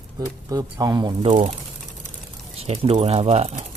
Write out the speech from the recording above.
ปึ๊บปึ๊บลองหมุนดู เช็คดูนะครับว่า